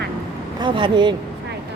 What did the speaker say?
9,000 เอง ใช่